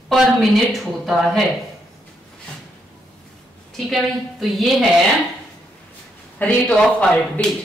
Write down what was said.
पर मिनट होता है। ठीक है भाई, तो ये है rate of heart beat.